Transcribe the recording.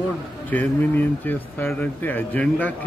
Chairman ఏం చేస్తాడంటే agenda.